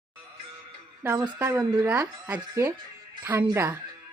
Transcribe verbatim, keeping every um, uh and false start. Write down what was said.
নমস্কার বন্ধুরা, আজকে ঠান্ডা।